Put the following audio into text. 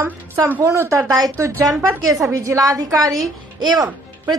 संपूर्ण उत्तरदायित्व जनपद के सभी जिलाधिकारी एवं।